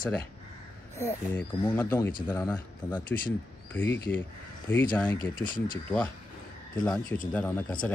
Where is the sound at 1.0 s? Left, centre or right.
Centre.